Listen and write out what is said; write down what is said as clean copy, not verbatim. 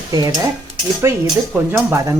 தேவை. இப்போ இது கொஞ்சம் வதங்க.